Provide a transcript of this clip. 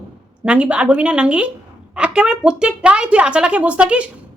নাঙ্গি আর বলবি না নাঙ্গি, একেবারে প্রত্যেকটাই তুই আচালাকে বসে থাকিস।